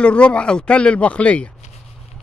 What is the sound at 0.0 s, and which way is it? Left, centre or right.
Speech, left.